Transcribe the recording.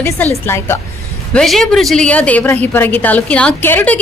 ಸಲ್ಲಿಸಲಾಯಿತು. ವಿಜಯಪುರ ಜಿಲ್ಲೆಯ ದೇವರಹಿಪ್ಪರಗಿ ತಾಲೂಕಿನ ಕೆರಟಗಿ.